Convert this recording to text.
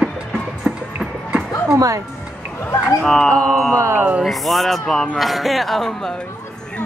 Oh my. Oh, almost. What a bummer. Almost.